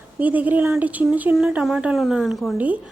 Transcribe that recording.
మీ దగ్గర ఇలాంటి చిన్న చిన్న టమాటాలు ఉన్నాయనుకోండి,